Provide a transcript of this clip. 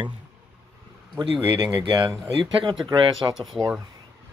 What are you eating again? Are you picking up the grass off the floor?